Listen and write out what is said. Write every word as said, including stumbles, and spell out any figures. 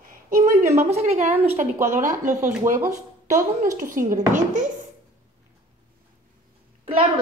Y muy bien, vamos a agregar a nuestra licuadora los dos huevos, todos nuestros ingredientes. Claro,